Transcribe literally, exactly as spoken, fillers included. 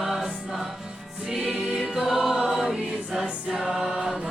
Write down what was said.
Ясна, світові засяла.